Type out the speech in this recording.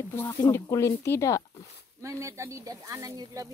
Hindi kulintida. May met adi dad-anan yo labi.